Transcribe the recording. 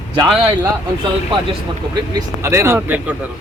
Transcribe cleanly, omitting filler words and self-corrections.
ಜಾಗ ಇಲ್ಲ, ಒಂದ್ ಸ್ವಲ್ಪ ಅಡ್ಜಸ್ಟ್ ಮಾಡ್ಕೊಬಿಡಿ ಪ್ಲೀಸ್. ಅದೇ ನಾವು ಕೇಳ್ಕೊತಾರೆ.